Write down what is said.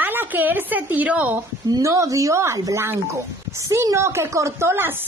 Bala que él se tiró no dio al blanco, sino que cortó las